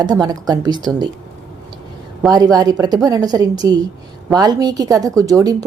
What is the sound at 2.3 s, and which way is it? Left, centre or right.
A woman's voice, centre.